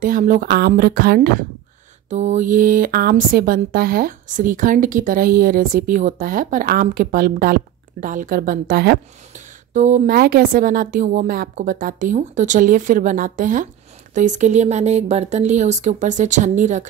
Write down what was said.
हम लोग आम्रखंड, तो ये आम से बनता है, श्रीखंड की तरह ही ये रेसिपी होता है, पर आम के पल्प डालकर बनता है। तो मैं कैसे बनाती हूँ वो मैं आपको बताती हूँ। तो चलिए फिर बनाते हैं। तो इसके लिए मैंने एक बर्तन लिया है, उसके ऊपर से छन्नी रख।